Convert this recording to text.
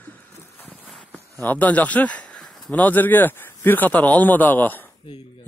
Абдан жакшы. Мына жерге бир катар алма дагы.